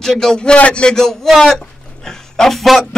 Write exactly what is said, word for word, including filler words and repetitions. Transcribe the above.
Nigga, what, nigga, what? I fucked